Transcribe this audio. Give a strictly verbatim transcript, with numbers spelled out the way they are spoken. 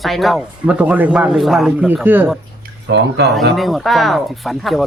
ไปเนาะ มาตรงกับเลขบ้านเลขบ้านเลขที่คือ สองเก้าครับ ในงวดก่อนที่ฝันเกี่ยว